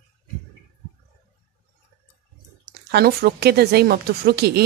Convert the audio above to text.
هنفرك كده زي ما بتفركي إيه.